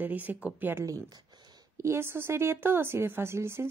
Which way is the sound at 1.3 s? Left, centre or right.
Right.